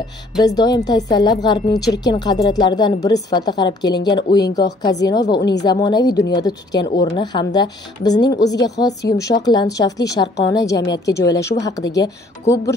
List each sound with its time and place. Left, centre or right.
0.4 s speech: centre